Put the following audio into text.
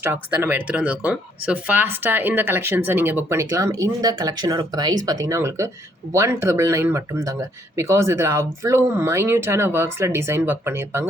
Stocks தான் நம்ம எடுத்துகிட்டு வந்திருக்கோம். ஸோ ஃபாஸ்ட்டாக இந்த கலெக்ஷன்ஸை நீங்கள் புக் பண்ணிக்கலாம். இந்த கலெக்ஷனோட ப்ரைஸ் பார்த்தீங்கன்னா உங்களுக்கு 1999 மட்டும் தாங்க. Because இதில் அவ்வளோ மைன்யூட்டான ஒர்க்ஸில் டிசைன் ஒர்க் பண்ணியிருப்பாங்க.